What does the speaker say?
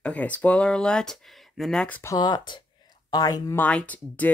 Okay, spoiler alert, in the next part, I might do.